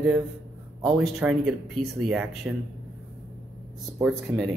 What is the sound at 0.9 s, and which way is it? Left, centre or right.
Speech, centre.